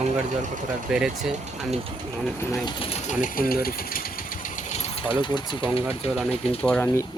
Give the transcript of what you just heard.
গঙ্গার জল কতটা বেড়েছে আমি মানে অনেকক্ষণ ধরে ফলো করছি গঙ্গার জল। অনেকদিন পর আমি।